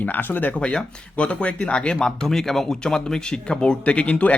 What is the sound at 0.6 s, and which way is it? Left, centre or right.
Speech, centre.